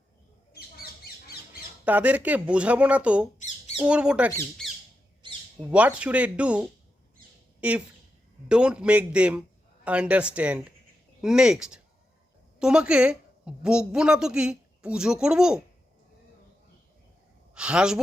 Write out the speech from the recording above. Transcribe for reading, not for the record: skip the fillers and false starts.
তাদেরকে বোঝাবো না তো করবোটা কি? What should I do if don't make them understand? Next, তোমাকে বকবো না তো কি পুজো করব? হাসবো।